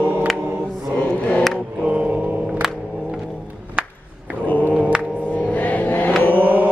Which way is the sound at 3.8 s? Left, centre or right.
Centre.